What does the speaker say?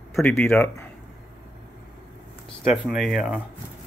Pretty beat up. It's definitely